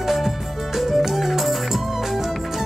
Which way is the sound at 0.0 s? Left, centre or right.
Centre.